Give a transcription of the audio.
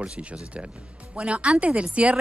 Bolsillos este año. Bueno, antes del cierre.